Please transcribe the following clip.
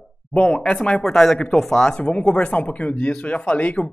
Bom, essa é uma reportagem da Criptofácil, vamos conversar um pouquinho disso. Eu já falei que o